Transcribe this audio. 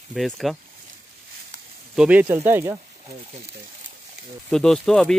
भैंस का। तो भी ये चलता है क्या? हाँ, चलता है। तो दोस्तों अभी।